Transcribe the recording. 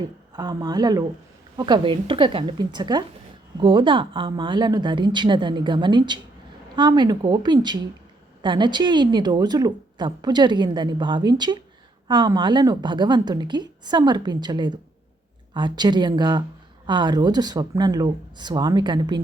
ఆ మాలలో ఒక వెంట్రుక కనిపించగా గోదా ఆ మాలను ధరించినదని గమనించి ఆమెను కోపించి తనచే ఇన్ని రోజులు తప్పు జరిగిందని భావించి ఆ మాలను భగవంతునికి సమర్పించలేదు. ఆశ్చర్యంగా ఆ రోజు స్వప్నంలో స్వామి కనిపించి.